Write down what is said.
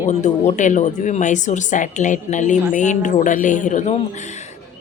ಒಂದು ಹೋಟೆಲ್ ಹೋದ್ವಿ, ಮೈಸೂರು ಸ್ಯಾಟಲೈಟ್ನಲ್ಲಿ ಮೇಯ್ನ್ ರೋಡಲ್ಲೇ ಇರೋದು.